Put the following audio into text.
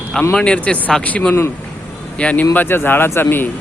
अंमळनेरचे साक्षी म्हणून या निंबाच्या झाडाचा मी.